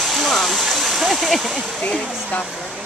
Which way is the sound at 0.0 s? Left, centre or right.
Centre.